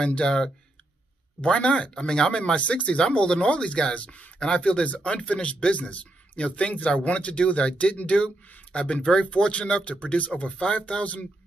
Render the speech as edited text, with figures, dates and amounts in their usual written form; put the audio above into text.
And why not? I mean, I'm in my 60s. I'm older than all these guys. And I feel there's unfinished business. You know, things that I wanted to do that I didn't do. I've been very fortunate enough to produce over 5,000